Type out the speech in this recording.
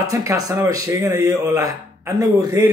Labaatankaa sanaba sheeganaya oo lah annagoo reer.